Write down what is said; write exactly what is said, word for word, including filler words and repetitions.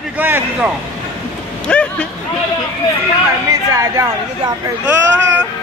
Your glasses on. My mental don't. Look out first. Uh-huh.